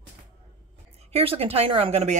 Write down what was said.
Here's a container I'm going to be